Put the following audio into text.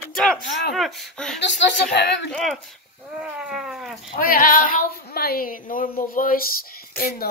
The slice of heaven. Oh yeah, I have my normal voice in the